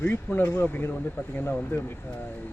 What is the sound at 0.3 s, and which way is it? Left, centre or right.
Speech, left.